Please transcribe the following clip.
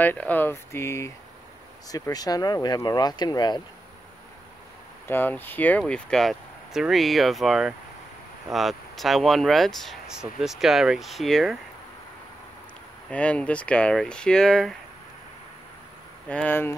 Of the Super Shenron, we have Moroccan Red. Down here we've got three of our Taiwan Reds. So this guy right here, and this guy right here, and